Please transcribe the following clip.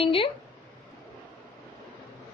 लेंगे।